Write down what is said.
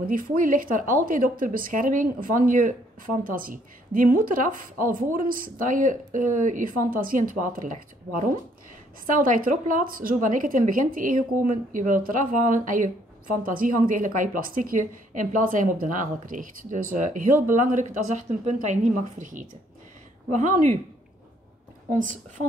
Die folie ligt daar altijd op ter bescherming van je fantasie. Die moet eraf alvorens dat je je fantasie in het water legt. Waarom? Stel dat je het erop laat, zo ben ik het in het begin tegengekomen, je wilt het eraf halen en je fantasie hangt eigenlijk aan je plastiekje in plaats dat je hem op de nagel krijgt. Dus heel belangrijk, dat is echt een punt dat je niet mag vergeten. We gaan nu ons